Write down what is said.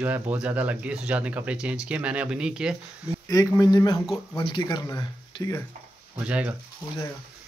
जो है बहुत ज़्यादा लग गई। सुजात ने कपड़े चेंज किए, मैंने अभी नहीं किए। एक महीने में हमको 1K करना है, ठीक है? हो जाएगा, हो जाएगा।